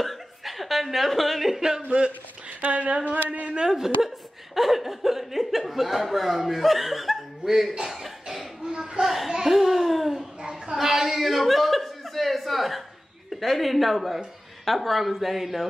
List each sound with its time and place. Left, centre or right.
0.0 s a sound: centre
1.9 s speech: right
2.6 s speech: right
3.7 s a woman's voice: centre
7.9 s cough: centre
8.6 s a sound: right
9.0 s speech: centre
10.4 s a sound: right
10.9 s speech: centre